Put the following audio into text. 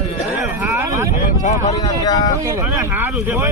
છ કરી નાખ્યા. અરે સારું છે.